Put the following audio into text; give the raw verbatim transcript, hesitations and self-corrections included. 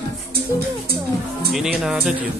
Τι είναι αυτό; Είναι για ένα τέτοιο.